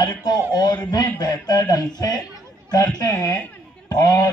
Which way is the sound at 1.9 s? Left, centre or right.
Left.